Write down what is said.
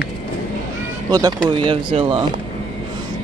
Вот такую я взяла.